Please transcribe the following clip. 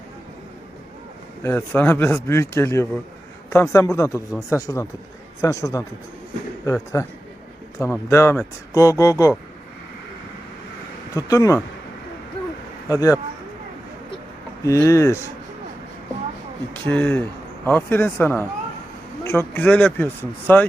Evet, sana biraz büyük geliyor bu. Tamam, sen buradan tut o zaman. Sen şuradan tut. Sen şuradan tut. Evet, heh. Tamam, devam et. Go go go. Tuttun mu? Hadi yap. Bir. İki. Aferin sana. Çok güzel yapıyorsun. Say.